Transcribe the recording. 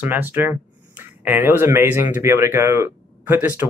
Semester, and it was amazing to be able to go put this to